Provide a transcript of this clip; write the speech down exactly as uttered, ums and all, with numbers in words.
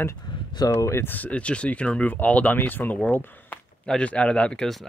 So it's, it's just so you can remove all dummies from the world. I just added that because